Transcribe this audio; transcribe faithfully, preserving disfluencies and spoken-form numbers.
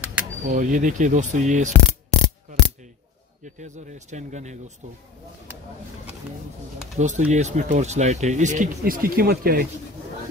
और ये देखिए दोस्तों, ये करंट है, ये टेजर है, स्टैंड गन है दोस्तों। दोस्तों ये इसमें टॉर्च लाइट है। इसकी इसकी कीमत क्या है?